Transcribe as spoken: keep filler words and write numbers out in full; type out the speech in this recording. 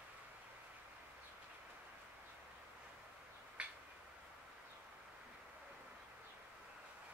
(no speech)